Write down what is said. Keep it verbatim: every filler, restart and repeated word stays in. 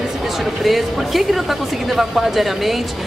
Esse intestino preso, por que que ele não está conseguindo evacuar diariamente?